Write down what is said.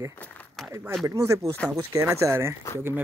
एक बार बिटमू से पूछता हूँ, कुछ कहना चाह रहे हैं, क्योंकि मैं।